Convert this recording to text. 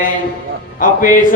अपयश.